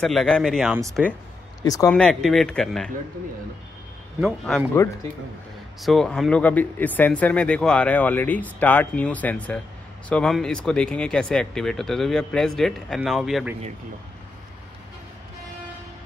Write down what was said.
लगा है मेरी आर्म्स पे, इसको हमने एक्टिवेट करना है। No, I am good. So हम लोग अभी इस सेंसर में देखो आ रहा है already start new sensor. So अब हम इसको देखेंगे कैसे एक्टिवेट होता है। तो we have pressed it and now we are bringing it low.